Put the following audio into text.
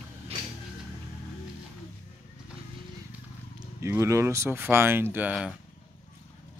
You will also find.